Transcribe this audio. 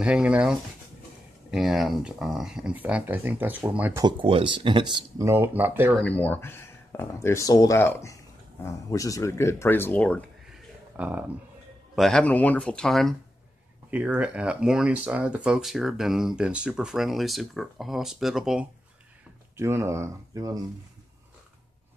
Hanging out. And in fact, I think that's where my book was. And it's not there anymore. They're sold out, which is really good. Praise the Lord. But having a wonderful time here at Morningside. The folks here have been super friendly, super hospitable, doing.